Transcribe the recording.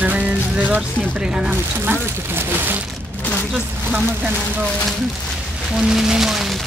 El revendedor siempre gana mucho más. Nosotros vamos ganando un mínimo.